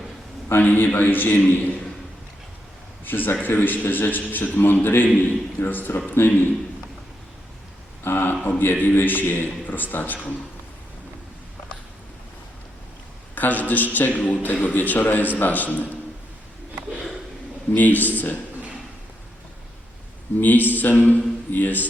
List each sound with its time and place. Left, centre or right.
0.6 s a man's voice: left
3.0 s a man's voice: left
8.0 s a man's voice: left
13.3 s a man's voice: left
17.7 s a man's voice: left
20.4 s a man's voice: left